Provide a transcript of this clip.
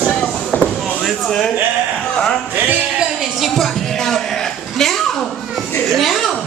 Come on, Lindsay. Yeah. Huh? Thank goodness you brought it out. Now. Now.